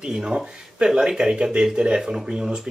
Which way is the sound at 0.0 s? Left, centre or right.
Centre.